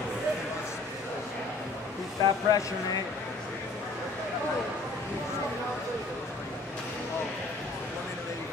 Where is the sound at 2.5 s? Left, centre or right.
Left.